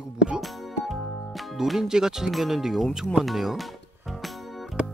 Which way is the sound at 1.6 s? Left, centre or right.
Centre.